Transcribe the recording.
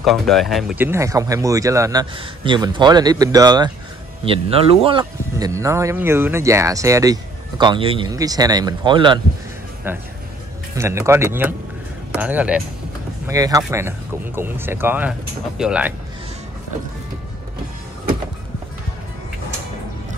Con đời 2019 2020 trở lên á, như mình phối lên Xpander á, nhìn nó lúa lắm, nhìn nó giống như nó già xe đi. Còn như những cái xe này mình phối lên nhìn nó có điểm nhấn đó, rất là đẹp. Mấy cái hốc này nè cũng sẽ có ốp vô lại.